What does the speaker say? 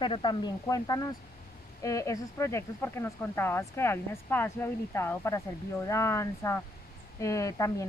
Pero también cuéntanos esos proyectos, porque nos contabas que hay un espacio habilitado para hacer biodanza, también